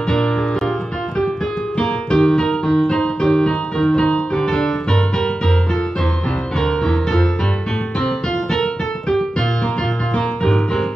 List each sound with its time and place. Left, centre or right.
1.8 s keyboard: centre
6.6 s music: centre
10.1 s music: centre